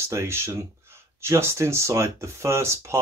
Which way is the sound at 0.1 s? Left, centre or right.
Right.